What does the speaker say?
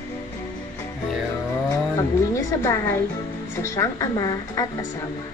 Ayun. Pag-uwi niya sa bahay, isa siyang ama at asawa.